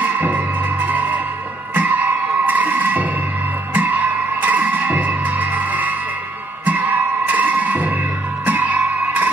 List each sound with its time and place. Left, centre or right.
0.0 s music: right